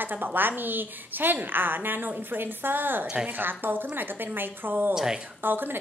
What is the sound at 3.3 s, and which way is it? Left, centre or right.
A woman's voice, right.